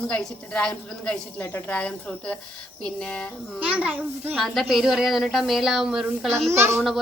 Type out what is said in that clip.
കഴിച്ചിട്ട് dragon fruit ഒന്നും കഴിച്ചിട്ടില്ല കേട്ടോ. ഡ്രാഗൺ ഫ്രൂട്ട് പിന്നെ എന്താ പേര് പറയാന്ന് കേട്ടോ, മേലാ മെറൂൺ കളറിൽ കൊറോണ.